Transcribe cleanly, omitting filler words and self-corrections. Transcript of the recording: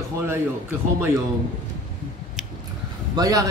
כחום היום. וירא.